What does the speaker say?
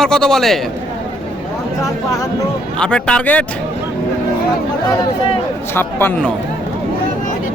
কত বলে? আপনার টার্গেট 56।